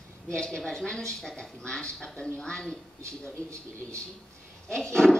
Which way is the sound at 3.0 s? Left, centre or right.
Right.